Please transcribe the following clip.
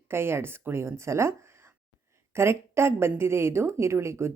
ಕೈ ಆಡಿಸ್ಕೊಳ್ಳಿ ಒಂದು ಸಲ. ಕರೆಕ್ಟಾಗಿ ಬಂದಿದೆ ಇದು ಈರುಳ್ಳಿ ಗೊಜ್ಜು.